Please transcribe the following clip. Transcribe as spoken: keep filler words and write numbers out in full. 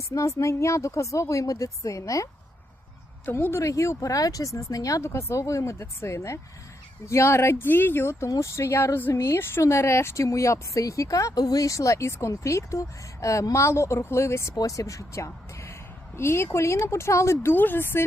На знання доказової медицини. Тому, дорогі, опираючись на знання доказової медицини, я радію, тому що я розумію, що нарешті моя психіка вийшла із конфлікту е, малорухливий спосіб життя. І коліна почали дуже сильно.